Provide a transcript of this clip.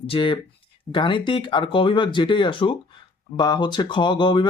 যে গাণিতিক আর ক বিভাগ যেটাই আসুক বা হচ্ছে খ গ বিভাগ।